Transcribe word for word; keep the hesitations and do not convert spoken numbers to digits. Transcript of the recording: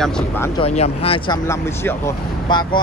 Em chỉ bán cho anh em hai trăm năm mươi triệu thôi. Bà con.